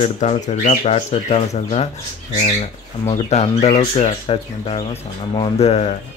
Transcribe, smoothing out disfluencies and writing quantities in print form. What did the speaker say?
எடுத்தாலும் சரி தான், பேட்ஸ் எடுத்தாலும் சரி தான், நம்மக்கிட்ட அந்தளவுக்கு அட்டாச்மெண்ட் ஆகும். ஸோ நம்ம வந்து.